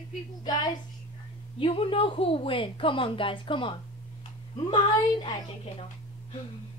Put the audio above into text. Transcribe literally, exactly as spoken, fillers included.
Guys, you will know who win. Come on, guys. Come on. Mine. Ah, J K, no.